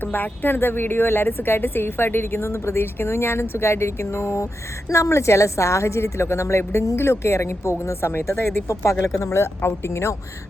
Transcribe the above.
Back to another video. എല്ലാവരും സുഖമായിട്ട് സേഫായിട്ടിരിക്കുന്നു എന്ന് പ്രതീക്ഷിക്കുന്നു. ഞാനും സുഖമായിട്ടിരിക്കുന്നു. നമ്മൾ ചില സാഹചര്യത്തിലൊക്കെ നമ്മൾ എവിടെയെങ്കിലുമൊക്കെ ഇറങ്ങിപ്പോകുന്ന സമയത്ത്, അതായത് ഇപ്പോൾ പകലൊക്കെ നമ്മൾ ഔട്ടിങ്ങിനോ